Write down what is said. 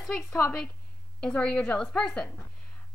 This week's topic is, are you a jealous person?